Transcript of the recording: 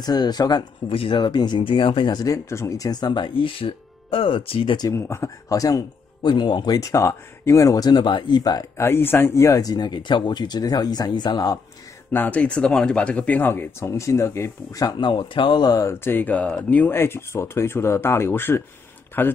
次收看虎扑汽车的变形金刚分享时间，这是我们1312集的节目啊，好像为什么往回跳啊？因为呢，我真的把1312集呢给跳过去，直接跳1313了啊。那这一次的话呢，就把这个编号给重新的给补上。那我挑了这个 New Age 所推出的大流士，它是。